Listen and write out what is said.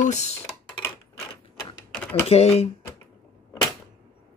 Okay.